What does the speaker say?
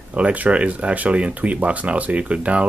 Electra is actually in Tweetbox now, so you could download